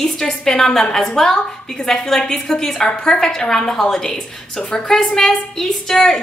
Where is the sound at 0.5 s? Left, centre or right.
Centre.